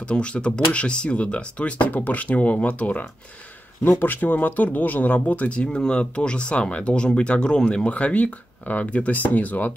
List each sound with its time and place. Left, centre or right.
0.0 s speech: left
5.6 s speech: centre; by 9.8 s left